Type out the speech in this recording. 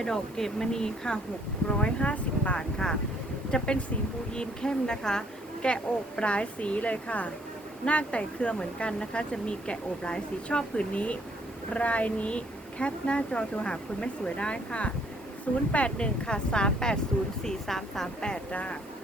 ดอกเกตมณีค่ะ 650 บาทค่ะ จะเป็นสีบูยีนเข้มนะคะ แกะโอบหลายสีเลยค่ะ นาคไต่เครือเหมือนกันนะคะ จะมีแกะโอบหลายสีชอบผืนนี้ รายนี้แคปหน้าจอโทรหาคุณแม่สวยได้ค่ะ 081 ค่ะ 380 4338จ้า